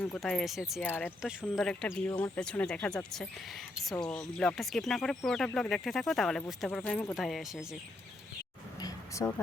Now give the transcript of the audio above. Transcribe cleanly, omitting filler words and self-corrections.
কোথায় এসেছি। আর এত সুন্দর একটা ভিউ আমার পেছনে দেখা যাচ্ছে। সো ব্লগটা স্কিপ না করে পুরোটা ব্লগ দেখতে থাকো, তাহলে বুঝতে পারবে আমি কোথায় এসেছি। সো।